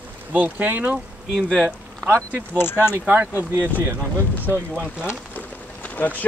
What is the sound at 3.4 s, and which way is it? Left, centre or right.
Speech, right.